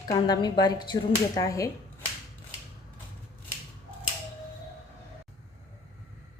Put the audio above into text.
कांदा मी बारीक चिरून घेत आहे.